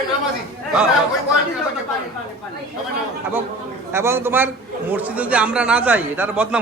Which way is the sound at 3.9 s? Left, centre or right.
Centre.